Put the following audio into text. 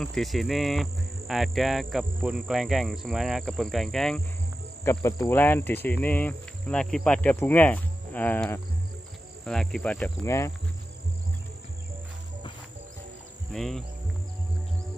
Di sini ada kebun klengkeng, semuanya kebun klengkeng. Kebetulan di sini lagi pada bunga. Lagi pada bunga. Ini.